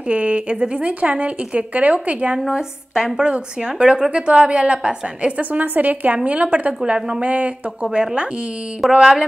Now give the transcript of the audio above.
Que es de Disney Channel y que creo que ya no está en producción, pero creo que todavía la pasan. Esta es una serie que a mí en lo particular no me tocó verla y probablemente